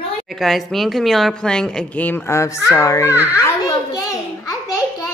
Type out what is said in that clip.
All right, guys, me and Camille are playing a game of Sorry. I love this game. I